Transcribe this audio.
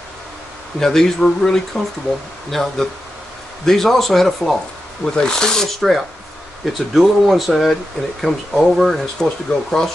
Now these were really comfortable. Now these also had a flaw. With a single strap, it's a dual on one side and it comes over and it's supposed to go across.